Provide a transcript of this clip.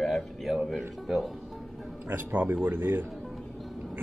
After the elevator's built. That's probably what it is.